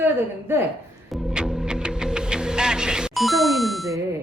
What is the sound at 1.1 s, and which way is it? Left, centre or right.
Music, centre.